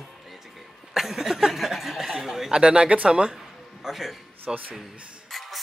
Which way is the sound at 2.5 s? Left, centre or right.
Centre.